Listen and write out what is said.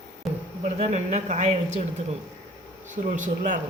இப்படி தான் நல்லா காய வச்சு எடுத்துக்கணும். சுருள் சுருளாக இருக்கும்.